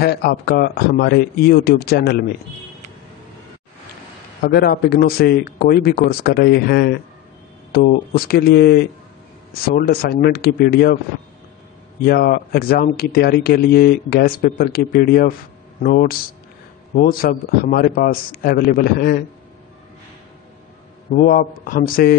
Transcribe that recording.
है आपका हमारे YouTube channel में। अगर आप इग्नू से कोई भी कोर्स कर रहे हैं तो उसके लिए सोल्ड असाइनमेंट की PDF या एग्ज़ाम की तैयारी के लिए गैस पेपर की PDF, notes, वो सब हमारे पास अवेलेबल हैं। वो आप हमसे।